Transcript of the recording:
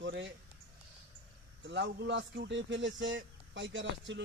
করে। লাউগুলো আজকে উঠে ফেলেছে, পাইকার আসছিল।